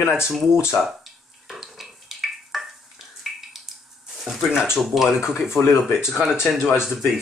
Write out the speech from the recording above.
Going to add some water and bring that to a boil and cook it for a little bit to kind of tenderise the beef.